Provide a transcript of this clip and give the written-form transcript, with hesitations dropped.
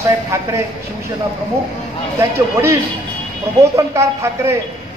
साहेब ठाकरे शिवसेना प्रमुख, त्यांचे वडील प्रबोधनकार ठाकरे.